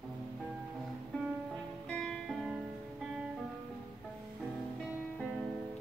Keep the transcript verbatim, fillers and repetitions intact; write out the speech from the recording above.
(no speech)